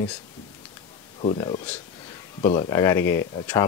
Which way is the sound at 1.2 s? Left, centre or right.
Centre.